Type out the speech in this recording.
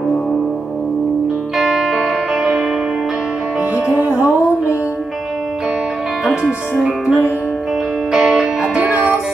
You can't hold me, I'm too slippery. I do no